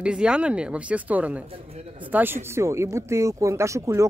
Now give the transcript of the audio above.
Обезьянами во все стороны. Тащит все. И бутылку, Наташа кулек.